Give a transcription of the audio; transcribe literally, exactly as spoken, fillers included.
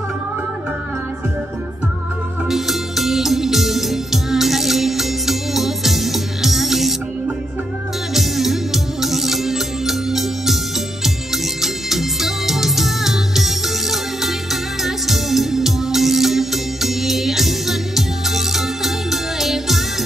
Là trước sau tình đừng phai, dù rằng ai xin chớ đừng vội. Dẫu xa cách đôi hai ta chung lòng, thì anh vẫn nhớ tới người.